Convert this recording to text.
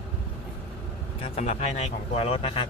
ครับสำหรับภายในของตัวรถนะครับ